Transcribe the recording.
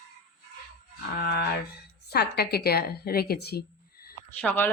আর শাকটা কেটে রেখেছি। সকাল।